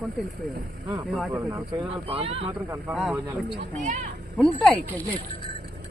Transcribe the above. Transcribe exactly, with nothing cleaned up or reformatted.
వెళ్ళిపోయాం మేము ఆటో నలభై ఐదు రోజుల పాన్పుకి మాత్రం కన్ఫామ్ భోజనాలు ఉన్నాయి. ఉంటాయి.